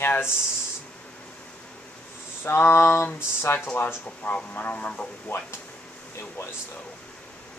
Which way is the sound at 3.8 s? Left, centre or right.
Left.